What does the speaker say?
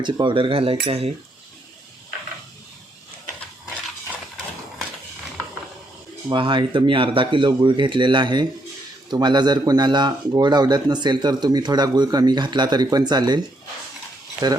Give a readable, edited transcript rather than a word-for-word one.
Powder घालायची आहे. व हा इथं मी अर्धा किलो गूळ घेतलेला आहे. तुम्हाला जर कोणाला गोड आवडत नसेल तर तुम्ही थोडा गूळ कमी घातला तरी पण चालेल. तर.